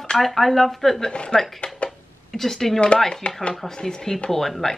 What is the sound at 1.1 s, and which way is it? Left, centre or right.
Speech, left.